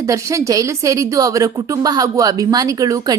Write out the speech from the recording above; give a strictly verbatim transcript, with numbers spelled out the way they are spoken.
ದರ್ಶನ್ ಜೈಲು ಸೇರಿದ್ದು ಅವರ ಕುಟುಂಬ ಹಾಗೂ ಅಭಿಮಾನಿಗಳು.